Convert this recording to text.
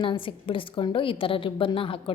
ನಾನು ಸಿಕ್ಬಿಡಿಸ್ಕೊಂಡು ಈ ಥರ ರಿಬ್ಬನ್ನ ಹಾಕ್ಕೊಂಡು.